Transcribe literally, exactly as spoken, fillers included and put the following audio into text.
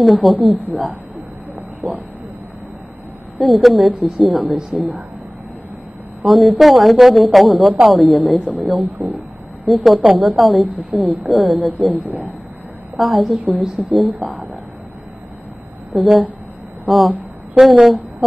的佛弟子啊，说，那你更没起信仰的心啊。哦，你纵然说你懂很多道理也没什么用处，你所懂的道理只是你个人的见解，它还是属于世间法的，对不对？哦，所以呢。